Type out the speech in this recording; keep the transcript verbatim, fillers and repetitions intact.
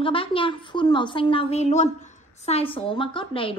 Các bác nha, full màu xanh navy luôn. Size số mà cốt đầy đủ.